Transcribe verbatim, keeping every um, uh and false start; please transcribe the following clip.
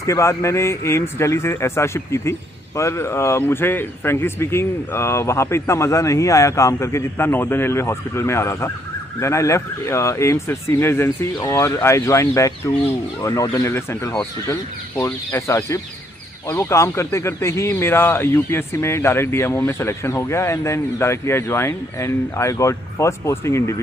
उसके बाद मैंने एम्स दिल्ली से एसआरशिप की थी, पर आ, मुझे फ्रेंकली स्पीकिंग वहाँ पे इतना मज़ा नहीं आया काम करके जितना northern railway hospital में आ रहा था। Then I left AIIMS senior residency और I join back to Northern Railway Central Hospital for S R ship. और वो काम करते करते ही मेरा यूपीएससी में direct DMO में सिलेक्शन हो गया and then directly I join and I got first posting in division.